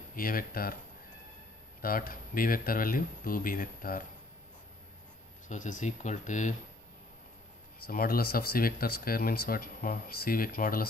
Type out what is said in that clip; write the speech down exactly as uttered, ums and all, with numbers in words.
A vector dot B vector value two B vector. So it is equal to, so modulus of C vector square means what? C vector modulus.